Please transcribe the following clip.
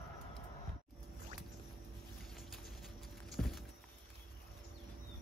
(no speech)